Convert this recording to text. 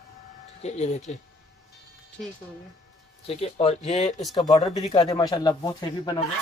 ठीक है, ये देखिए। ठीक हो गया। ठीक है, और ये इसका बॉर्डर भी दिखा दे, माशाल्लाह बहुत हैवी बना हुआ है।